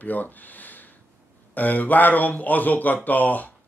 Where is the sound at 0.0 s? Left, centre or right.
Left.